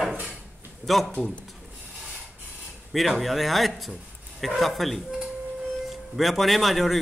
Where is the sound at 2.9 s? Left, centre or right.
Centre.